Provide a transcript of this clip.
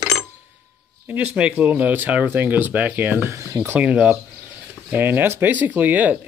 And just make little notes how everything goes back in and clean it up. And that's basically it.